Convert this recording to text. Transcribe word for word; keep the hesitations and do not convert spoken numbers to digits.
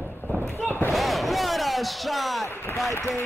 Oh. What a shot by Dane.